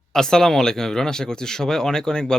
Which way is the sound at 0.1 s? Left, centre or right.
Centre.